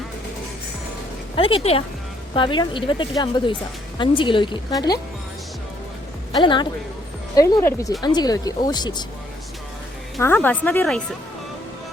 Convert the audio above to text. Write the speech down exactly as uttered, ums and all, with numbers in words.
അതൊക്കെ എത്രയാ? പവിഴം ഇരുപത്തെട്ട് രൂപ അമ്പത് പൈസ അഞ്ച് കിലോയ്ക്ക്. നാട്ടില് അല്ല, നാട്ടിൽ എഴുന്നൂറ് അടുപ്പിച്ച് അഞ്ച് കിലോയ്ക്ക്. Oh shit. ആ, ബസ്മതി റൈസ്.